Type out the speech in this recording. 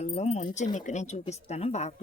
ముంచి మీకు నేను చూపిస్తాను బాగా.